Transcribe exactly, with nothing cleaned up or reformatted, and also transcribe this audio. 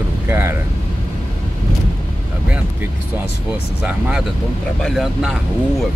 Cara. Tá vendo o que que são as Forças Armadas? Estão trabalhando na rua.